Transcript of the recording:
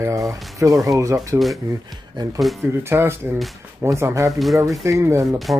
filler hose up to it and put it through the test. And once I'm happy with everything, then the pump